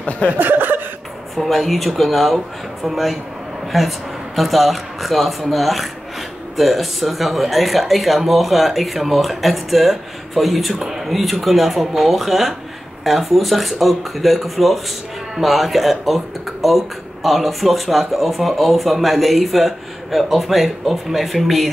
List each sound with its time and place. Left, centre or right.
0.4 s chuckle: right
1.3 s speech: centre